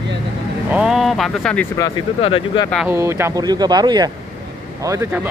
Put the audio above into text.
Oh, pantesan di sebelah situ tuh ada juga tahu campur juga baru ya. Oh, itu